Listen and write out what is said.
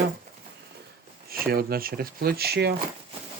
Ще одна через плече.